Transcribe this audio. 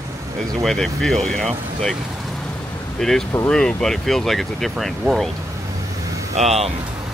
This is the way they feel, you know? It's like, it is Peru, but it feels like it's a different world.